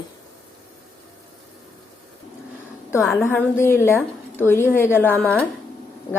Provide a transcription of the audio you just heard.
তো আলহামদুলিল্লাহ তৈরি হয়ে গেল আমার।